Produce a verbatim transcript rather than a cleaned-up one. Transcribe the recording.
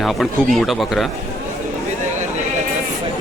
हा पण खूप मोठा बकरा.